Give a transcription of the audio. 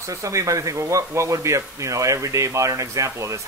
So some of you might be thinking, well, what would be a everyday modern example of this?